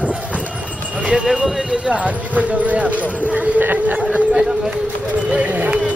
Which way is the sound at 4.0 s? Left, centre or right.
Right.